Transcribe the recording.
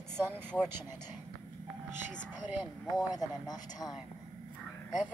It's unfortunate. She's put in more than enough time.